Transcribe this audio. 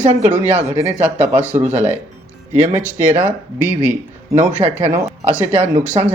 पोलिसांकडून या घटनेचा तपास सुरू झाला आहे. MH 13 BV 998 असे त्या नुकसान.